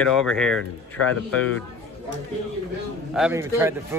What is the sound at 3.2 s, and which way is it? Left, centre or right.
Speech, centre.